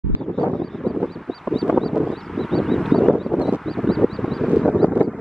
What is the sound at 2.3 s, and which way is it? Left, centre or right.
Vehicle, centre.